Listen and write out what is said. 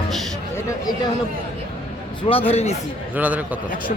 এটা হলো জোড়া ধরে নিছি। জোড়া ধরে কত? 100।